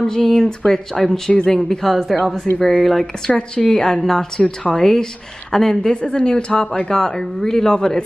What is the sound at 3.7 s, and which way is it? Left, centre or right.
A woman's voice, centre.